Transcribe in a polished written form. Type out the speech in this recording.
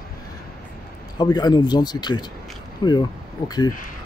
Habe ich eine umsonst gekriegt. Oh ja, okay.